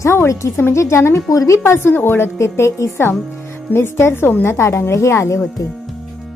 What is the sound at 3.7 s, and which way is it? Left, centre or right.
A woman's voice, left.